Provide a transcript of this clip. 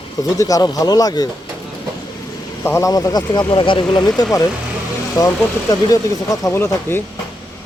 তো যদি কারো ভালো লাগে তাহলে আমাদের কাছ থেকে আপনারা গাড়িগুলো নিতে পারেন। তো আমি প্রত্যেকটা ভিডিওতে কিছু কথা বলে থাকি।